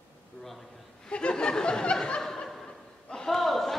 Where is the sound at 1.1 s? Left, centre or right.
Left.